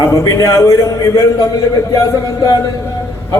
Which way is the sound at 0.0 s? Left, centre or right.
Left.